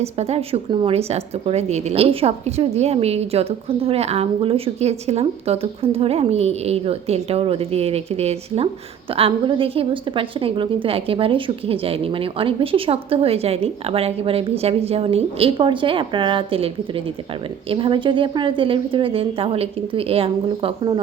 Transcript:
তেজপাতা আর শুকনো মরিচ আস্ত করে দিয়ে দিলাম। এই সব কিছু দিয়ে আমি যতক্ষণ ধরে আমগুলো শুকিয়েছিলাম ততক্ষণ ধরে আমি এই তেলটাও রোদে দিয়ে রেখে দিয়েছিলাম। তো আমগুলো দেখেই বুঝতে পারছেন এগুলো কিন্তু একেবারে শুকিয়ে যায়নি, মানে অনেক বেশি শক্ত হয়ে যায়নি, আবার একেবারে ভেজা ভেজাও নেই। এই পর্যায়ে আপনারা তেলের ভিতরে দিতে পারবেন। এভাবে যদি আপনারা তেলের ভিতরে দেন তাহলে কিন্তু এই আমগুলো কখনো